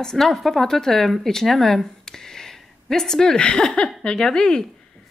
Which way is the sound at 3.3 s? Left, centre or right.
Left.